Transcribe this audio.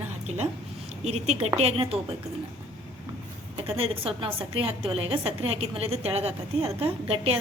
ಹಾಕಿಲ್ಲ. ಈ ರೀತಿ ಗಟ್ಟಿಯಾಗಿನೇ ತೊಗೋಬೇಕು ಇದನ್ನು. ಯಾಕಂದರೆ ಇದಕ್ಕೆ ಸ್ವಲ್ಪ ನಾವು ಸಕ್ಕರೆ ಹಾಕ್ತೀವಲ್ಲ, ಈಗ ಸಕ್ಕರೆ ಹಾಕಿದ್ಮೇಲೆ ಇದು ತೆಳಗಾಕತಿ. ಅದಕ್ಕೆ ಗಟ್ಟಿ.